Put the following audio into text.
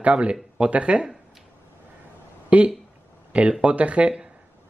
Cable OTG y el OTG.